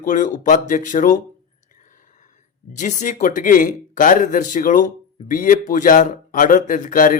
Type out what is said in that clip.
ಉಪಾಧ್ಯಕ್ಷರು, ಜಿಸಿ ಕೊಟ್ಗಿ ಕಾರ್ಯದರ್ಶಿಗಳು, ಬಿಎ ಪೂಜಾರ್ ಆಡಳಿತಾಧಿಕಾರಿ.